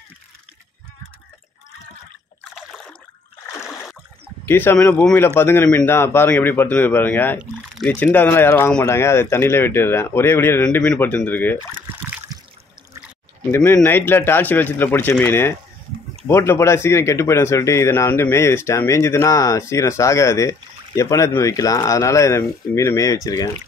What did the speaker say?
கீசா மீன் பூமியில் பதுங்குற மீன் தான். பாருங்கள் எப்படி படுத்துன்னு பாருங்கள். இது சின்னதாகனால யாரும் வாங்க மாட்டாங்க, அதை தண்ணியிலே விட்டுடுறேன். ஒரே வழியில் 2 மீன் படுத்துருந்துருக்கு. இந்த மீன் நைட்டில் டார்ச் வெளிச்சத்தில் பிடிச்ச மீன். போட்டில் போட்டால் சீக்கிரம் கெட்டு போய்டும்னு சொல்லிட்டு இதை நான் வந்து மேய வச்சிட்டேன். மேய்ஞ்சதுன்னா சீக்கிரம் சாகாது, எப்போனா எடுத்துன்னு போய் விற்கலாம். அதனால் இந்த மீனை மேய வச்சுருக்கேன்.